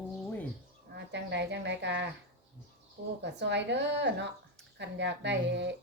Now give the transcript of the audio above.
ย จังใดจังใดกา ปูก็ซอยเด้อเนาะคันอยากได้